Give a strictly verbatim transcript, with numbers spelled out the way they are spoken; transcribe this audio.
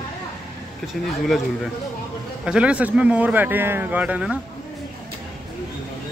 कृष्ण जी झूला झूल रहे हैं। ऐसा लगे सच में मोर बैठे हैं, गार्डन है ना।